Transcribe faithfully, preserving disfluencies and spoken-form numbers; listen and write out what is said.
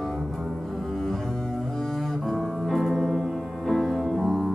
(no speech)